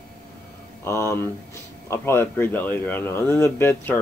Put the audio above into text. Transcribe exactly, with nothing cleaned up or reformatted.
Um, I'll probably upgrade that later, I don't know. And then the bits are